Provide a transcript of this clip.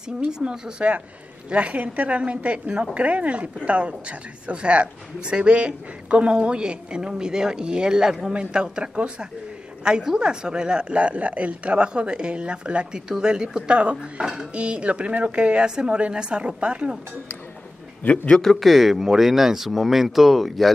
Sí mismos, o sea, la gente realmente no cree en el diputado Charrez, o sea, se ve cómo huye en un video y él argumenta otra cosa. Hay dudas sobre el trabajo, la actitud del diputado, y lo primero que hace Morena es arroparlo. Yo creo que Morena en su momento ya